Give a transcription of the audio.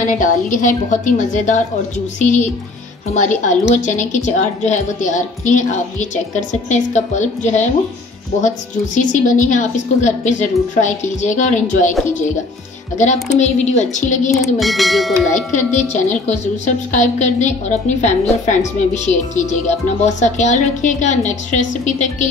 मैंने डाल लिया है। बहुत ही मज़ेदार और जूसी हमारी आलू और चने की चाट जो है वो तैयार की है। आप ये चेक कर सकते हैं, इसका पल्प जो है वो बहुत जूसी सी बनी है। आप इसको घर पे ज़रूर ट्राई कीजिएगा और इन्जॉय कीजिएगा। अगर आपको मेरी वीडियो अच्छी लगी है तो मेरी वीडियो को लाइक कर दें, चैनल को ज़रूर सब्सक्राइब कर दें और अपनी फैमिली और फ्रेंड्स में भी शेयर कीजिएगा। अपना बहुत सा ख्याल रखिएगा। नेक्स्ट रेसिपी तक के।